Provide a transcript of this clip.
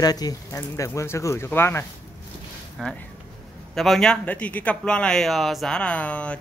Đây thì em để nguyên sẽ gửi cho các bác này. Đấy. Dạ vâng nhá. Đấy thì cái cặp loa này giá là.